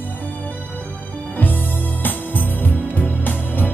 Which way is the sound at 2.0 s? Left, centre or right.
Left.